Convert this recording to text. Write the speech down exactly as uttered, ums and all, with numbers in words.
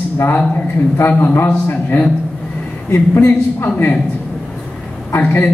Cidade, acreditar na nossa gente e principalmente acreditar.